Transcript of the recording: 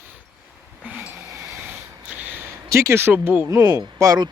Тільки що був, ну, пару.